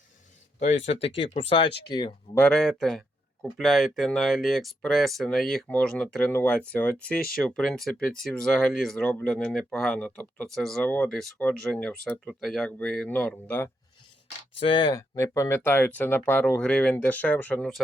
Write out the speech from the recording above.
Тобто такі кусачки берете, купляєте на AliExpress, і на їх можна тренуватися. Оці ще, в принципі, ці взагалі зроблені непогано. Тобто це заводи, сходження, все тут якби норм. Да? Це, не пам'ятаю, це на пару гривень дешевше, ну це.